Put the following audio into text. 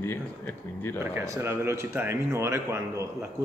Perché se la velocità è minore, quando la curva